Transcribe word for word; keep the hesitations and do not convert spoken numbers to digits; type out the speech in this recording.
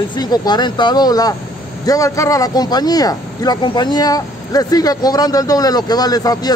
cinco, cuarenta dólares, lleva el carro a la compañía y la compañía le sigue cobrando el doble de lo que vale esa pieza.